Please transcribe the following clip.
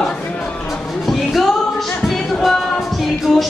Pied gauche, pied droit, pied gauche.